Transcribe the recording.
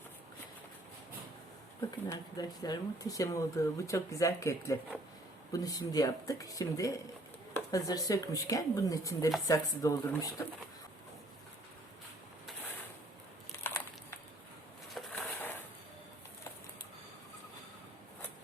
Bakın arkadaşlar, muhteşem oldu. Bu çok güzel köklü. Bunu şimdi yaptık. Şimdi hazır sökmüşken bunun içinde bir saksı doldurmuştum.